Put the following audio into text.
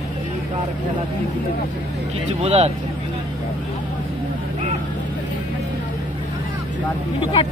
কার খেলাচ্ছে কিছু বোঝা যাচ্ছে না।